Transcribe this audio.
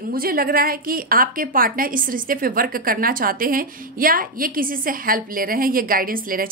मुझे लग रहा है कि आपके पार्टनर इस रिश्ते पे वर्क करना चाहते हैं या ये किसी से हेल्प ले रहे हैं, ये गाइडेंस ले रहे हैं।